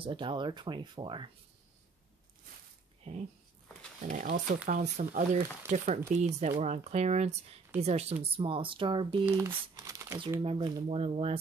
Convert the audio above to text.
$1.24. Okay. And I also found some other different beads that were on clearance. These are some small star beads. As you remember in one of the last